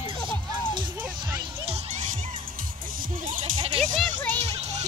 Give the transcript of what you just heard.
You can't play with him.